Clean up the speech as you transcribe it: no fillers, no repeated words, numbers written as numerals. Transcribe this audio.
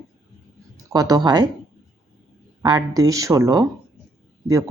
কত হয়? 8 2 16 বিয়োগ।